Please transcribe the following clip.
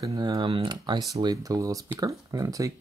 Gonna isolate the little speaker. I'm gonna take